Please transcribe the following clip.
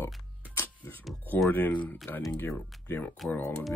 Just recording. I didn't record all of it.